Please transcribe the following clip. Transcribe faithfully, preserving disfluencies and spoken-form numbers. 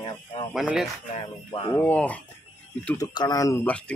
Mana lihat? Wow, itu tekanan blasting.